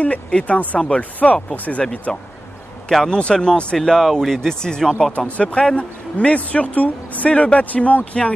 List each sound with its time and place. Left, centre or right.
0.0 s speech: left
0.7 s speech: left
1.2 s speech: left
3.1 s speech: left
3.7 s speech: centre
4.4 s speech: centre; by 7.2 s left
7.2 s speech: left